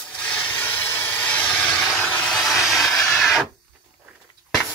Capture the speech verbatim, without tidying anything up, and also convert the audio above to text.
(no speech)